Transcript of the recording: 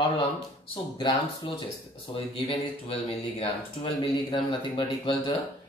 Problem. So గ్రామ్స్లో చేస్తే, so given is 12 milligrams. 12 milligram nothing but equal to